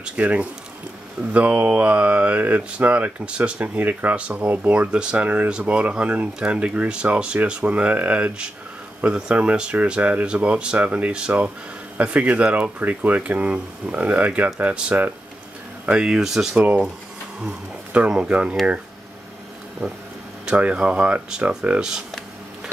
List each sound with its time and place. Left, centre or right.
0.0 s mantra: centre
4.7 s speech: centre
12.0 s mantra: centre
15.8 s speech: centre
16.5 s mantra: right
17.5 s speech: centre
20.4 s speech: centre